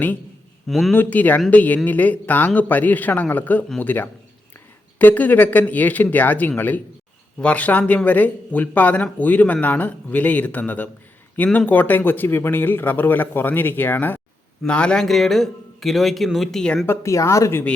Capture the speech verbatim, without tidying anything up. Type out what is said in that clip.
മുന്നൂറ്റി രണ്ട് എന്നിലെ താങ്ങ് പരീക്ഷണങ്ങൾക്ക് മുതിരാം. തെക്ക് കിഴക്കൻ ഏഷ്യൻ രാജ്യങ്ങളിൽ വർഷാന്ത്യം വരെ ഉൽപ്പാദനം ഉയരുമെന്നാണ് വിലയിരുത്തുന്നത്. ഇന്നും കോട്ടയം, കൊച്ചി വിപണിയിൽ റബ്ബർ വില കുറഞ്ഞിരിക്കുകയാണ്. നാലാം ഗ്രേഡ് കിലോയ്ക്ക് നൂറ്റി എൺപത്തി ആറ് രൂപ.